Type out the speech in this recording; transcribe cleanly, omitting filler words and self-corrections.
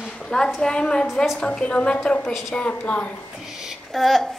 Latvija ima 200 kilometrov peščene plaže.